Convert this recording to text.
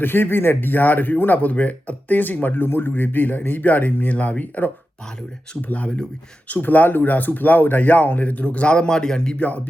တဖြည်းဖြည်းနဲ့ဒီဟာတဖြည်းခုနပြောသလိုပဲအသင်းစီမှာဒီလိုမျိုးလူတွေပြည့်လာနည်းပြတွေမြင်လာပြီ။အဲ့တော့ဘာလို့လဲဆုဖလားပဲလို့ပြီ။ဆုဖလားလူတာဆုဖလားကိုဒါရအောင်လေသူတို့ကစားသမားတွေကနည်းပြအ